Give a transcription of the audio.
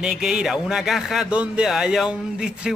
Tiene que ir a una caja donde haya un distribuidor.